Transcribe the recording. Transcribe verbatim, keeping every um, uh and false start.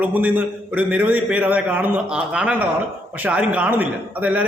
പുളിങ്കുന്നിൽ നിന്ന് ഒരു നിരവധി പേര് അവരെ കാണുന്ന ആ, കാണേണ്ടതാണ്. പക്ഷെ ആരും കാണുന്നില്ല. അതെല്ലാവരും.